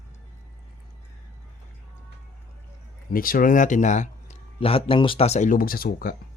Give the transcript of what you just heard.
Make sure lang natin na lahat ng mustasa ay lubog sa suka.